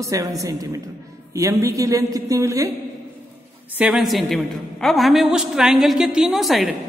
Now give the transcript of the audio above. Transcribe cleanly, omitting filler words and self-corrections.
7 centimetre. MB की length कितनी मिल गई? 7 सेंटीमीटर। अब हमें उस ट्रायंगल के तीनों साइड।